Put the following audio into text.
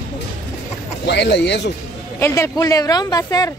Escuela y eso. El del culebrón va a ser.